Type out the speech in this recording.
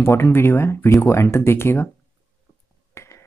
Important video है, video को and तक देखिएगा।